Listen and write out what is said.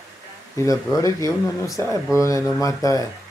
Y lo peor es que uno no sabe por dónde nos mata.